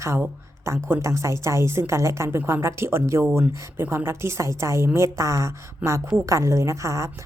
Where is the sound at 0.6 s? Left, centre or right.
Right.